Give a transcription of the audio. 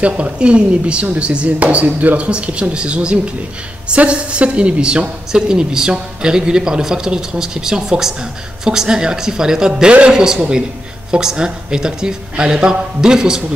Par inhibition de la transcription de ces enzymes clés. Cette inhibition est régulée par le facteur de transcription FOX'1. FOX'1 est actif à l'état déphosphorylé. FOX'1 est actif à l'état déphosphorylé.